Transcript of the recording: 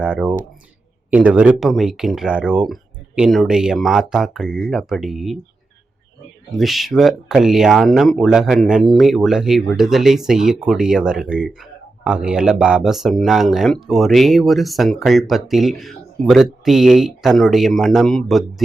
இந்த விருப்பம் வைக்கின்றாரோ, என்னுடைய மாதாக்கள் அப்படி விஸ்வ கல்யாணம், உலக நன்மை, உலகை விடுதலை செய்யக்கூடியவர்கள். ஆகையால் பாபா சொன்னாங்க, ஒரே ஒரு சங்கல்பத்தில் விருத்தியை தன்னுடைய மனம், புத்தி.